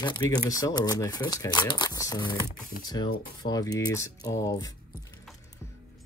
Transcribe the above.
That big of a seller when they first came out. So you can tell 5 years of